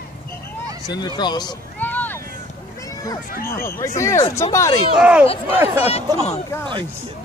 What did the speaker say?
Send it across. Come on. Right there, somebody. Oh, man. Come on, guys.